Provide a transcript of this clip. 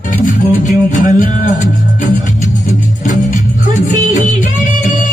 वो क्यों भला? खुद से ही।